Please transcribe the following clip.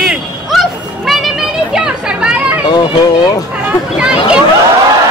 उफ, मैंने मैनीक्योर करवाया है। ओहो। खराब हो जाएंगे।